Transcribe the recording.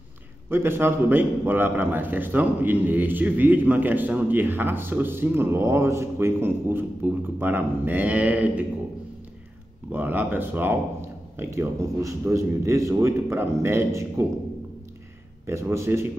Oi pessoal, tudo bem? Bora lá para mais questão. E neste vídeo uma questão de raciocínio lógico em concurso público para médico. Bora lá, pessoal. Aqui ó, concurso 2018 para médico. Peço a vocês que